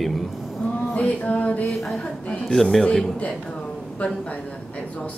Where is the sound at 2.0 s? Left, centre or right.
Left.